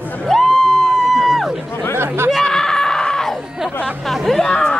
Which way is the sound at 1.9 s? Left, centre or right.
Right.